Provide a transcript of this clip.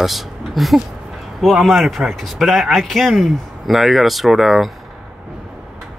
Well, I'm out of practice, but I can. Now you gotta scroll down.